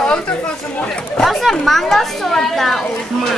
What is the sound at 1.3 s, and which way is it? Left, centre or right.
A woman's voice, centre.